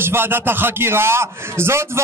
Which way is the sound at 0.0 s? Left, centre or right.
Right.